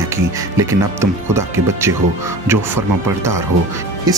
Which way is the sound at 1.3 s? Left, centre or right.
Centre.